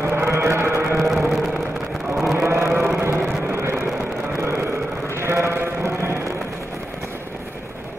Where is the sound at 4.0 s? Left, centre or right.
Right.